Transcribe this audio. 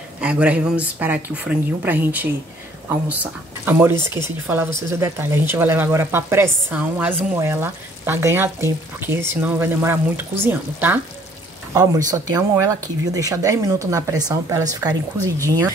Agora vamos esperar aqui o franguinho pra gente almoçar. Amor, eu esqueci de falar vocês o detalhe. A gente vai levar agora pra pressão as moelas pra ganhar tempo, porque senão vai demorar muito cozinhando, tá? Ó, amor, só tem a moela aqui, viu? Deixar 10 minutos na pressão pra elas ficarem cozidinhas.